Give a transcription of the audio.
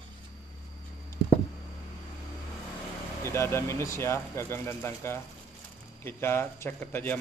Tidak ada minus ya, gagang dan tangka. Kita cek ketajaman.